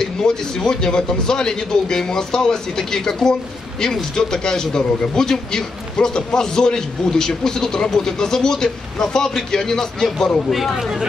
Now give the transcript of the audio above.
Ноте сегодня в этом зале, недолго ему осталось, и такие, как он, им ждет такая же дорога. Будем их просто позорить в будущем. Пусть идут работать на заводы, на фабрики, они нас не обворовывают.